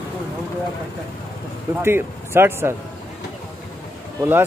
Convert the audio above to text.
हो गया 50। 50, 60 साल। वो लास्ट।